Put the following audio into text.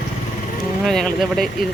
ഞങ്ങളിത് ഇവിടെ.